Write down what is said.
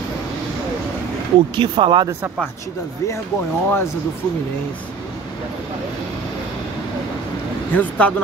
O que falar dessa partida vergonhosa do Fluminense? Resultado.